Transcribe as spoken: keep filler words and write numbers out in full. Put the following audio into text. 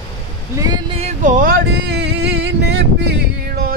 લીલી ઘોડી ને પીળો.